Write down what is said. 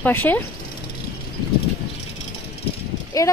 পাশে। এর।